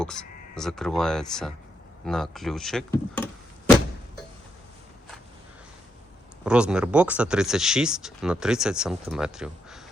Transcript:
Бокс закривається на ключик. Розмір бокса 36 на 30 см.